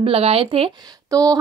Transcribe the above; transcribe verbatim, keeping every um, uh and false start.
लगाए थे। तो।